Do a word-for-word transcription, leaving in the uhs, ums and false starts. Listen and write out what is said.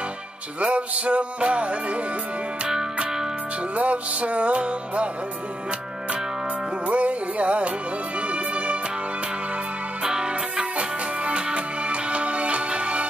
To love somebody, to love somebody the way I love you.